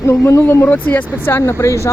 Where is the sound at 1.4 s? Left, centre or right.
Left.